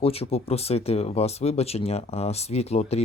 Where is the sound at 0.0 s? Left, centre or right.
Centre.